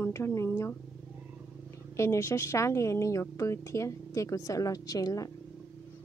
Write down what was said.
Cho nws nyob. Es nws sab sab li nws yuav pw thiab ces kuv txawm los tsev lawm.